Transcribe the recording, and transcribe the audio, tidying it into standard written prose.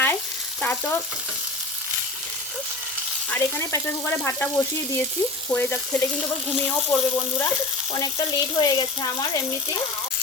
তা তো। আর এখানে প্রেশার কুকারে ভাতটা বসিয়ে দিয়েছি, হয়ে যাক। ছেলে কিন্তু আবার ঘুমিয়েও পড়বে বন্ধুরা, অনেকটা লেট হয়ে গেছে আমার এমনিতেই।